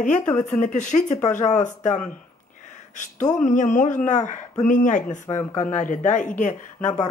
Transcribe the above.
Советоваться, напишите, пожалуйста, что мне можно поменять на своем канале, да, или наоборот.